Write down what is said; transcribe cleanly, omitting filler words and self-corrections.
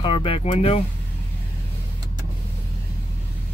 Power back window.